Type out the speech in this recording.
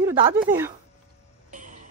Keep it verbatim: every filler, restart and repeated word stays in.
뒤로 놔주세요.